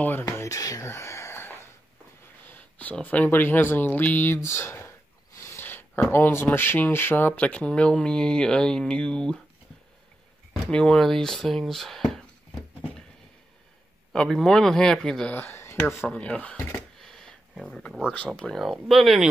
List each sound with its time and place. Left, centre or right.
0.4 s a sound: left
0.8 s a sound: left
2.4 s speech: left
4.4 s a sound: left
6.1 s speech: left; by 9.4 s centre
10.7 s speech: centre
14.1 s speech: centre
15.3 s speech: left
16.1 s speech: centre
17.0 s a sound: centre
18.1 s speech: centre
18.6 s speech: centre